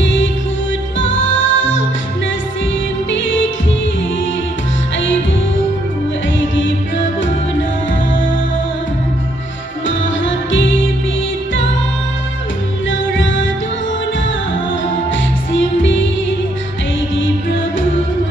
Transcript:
ꯈꯨꯠꯃꯛꯅ ꯁꯦꯝꯕꯤꯈꯤ ꯑꯩꯕꯨ ꯑꯩꯒꯤ ꯄ꯭ꯔꯚꯨꯅ꯫ ꯃꯍꯥꯛꯀꯤ ꯃꯤꯇꯝ ꯂꯧꯔꯗꯨꯅ ꯁꯦꯝꯕꯤ ꯑꯩꯒꯤ ꯄ꯭ꯔꯚꯨ꯫